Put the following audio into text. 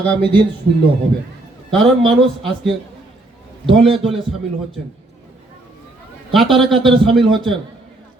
আগামী দিন শূন্য হবে। কারণ মানুষ আজকে দলে দলে সামিল হচ্ছেন, কাতারে কাতারে সামিল হচ্ছেন।